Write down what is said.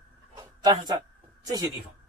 但是在这些地方。